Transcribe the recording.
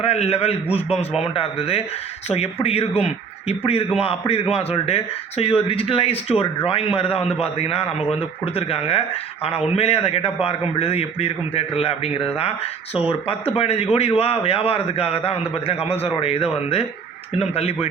Level goose bumps மொமெண்ட்டாக இருந்தது. So எப்படி இருக்கும், இப்படி இருக்குமா, அப்படி இருக்குமா சொல்லிட்டு. ஸோ இது ஒரு டிஜிட்டலைஸ்டு ஒரு டிராயிங் மாதிரி தான் வந்து பார்த்தீங்கன்னா நமக்கு வந்து கொடுத்துருக்காங்க. ஆனால் உண்மையிலேயே அந்த கெட்டப் பார்க்கும் பொழுது எப்படி இருக்கும் தேட்டரில் அப்படிங்கிறது தான். ஸோ ஒரு 10-15 கோடி ரூபா வியாபாரத்துக்காக தான் வந்து பார்த்தீங்கன்னா கமல் சாரோட இதை வந்து இன்னும் தள்ளி போயிட்டு.